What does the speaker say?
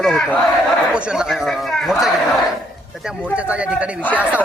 होतं, उपोषण मोर्चा घेतला होता. तर त्या मोर्चाचा या ठिकाणी विषय असा.